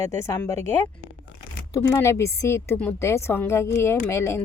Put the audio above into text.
ಸಾಂಬಾರಿಗೆ. ತುಂಬಾ ಬಿಸಿ ಇತ್ತು ಮುದ್ದೆ. ಸೊ ಹಂಗಾಗಿ ಮೇಲೆ.